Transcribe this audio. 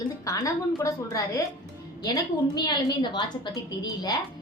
வந்து கனவுன்னு கூட சொல்கிறாரு. எனக்கு உண்மையாலுமே இந்த வாட்சை பற்றி தெரியல.